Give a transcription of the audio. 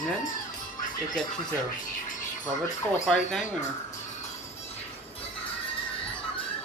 Then you catch yourself. Rub it 4 or 5 times, you know.